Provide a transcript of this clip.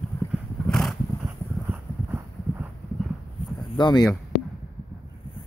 Damil.